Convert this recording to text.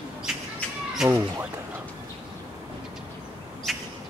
Oh,